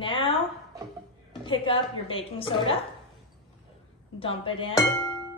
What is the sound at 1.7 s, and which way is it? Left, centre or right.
A woman's voice, centre.